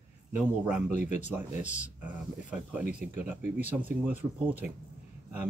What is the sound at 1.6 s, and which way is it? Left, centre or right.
Speech, left.